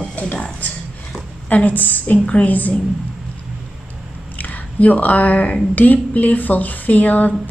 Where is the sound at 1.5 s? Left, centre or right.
Left.